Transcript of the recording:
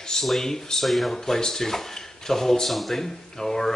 Sleeve, so you have a place to hold something, or